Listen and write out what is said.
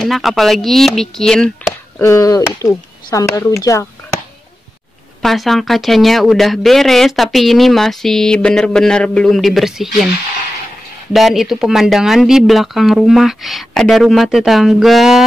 Enak, apalagi bikin itu sambal rujak. Pasang kacanya udah beres, tapi ini masih bener-bener belum dibersihin. Dan itu pemandangan di belakang rumah. Ada rumah tetangga.